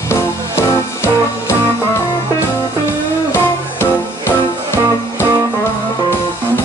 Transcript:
(no speech)